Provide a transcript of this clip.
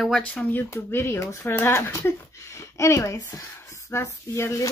I watched some YouTube videos for that. Anyways, that's your little.